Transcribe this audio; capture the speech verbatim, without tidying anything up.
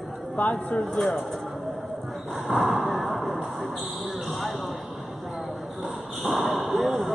Five serve zero.